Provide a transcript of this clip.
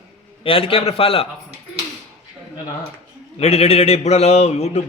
ಏ, ಅದು camera follow. Ready ready ready, ಬಿಡಲ್ಲ ಯೂಟ್ಯೂಬ್.